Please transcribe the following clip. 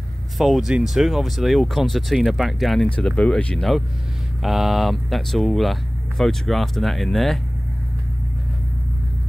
Folds into. Obviously they all concertina back down into the boot, as you know. That's all photographed and that in there.